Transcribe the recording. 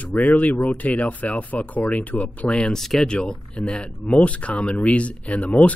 Rarely rotate alfalfa according to a planned schedule, and the most common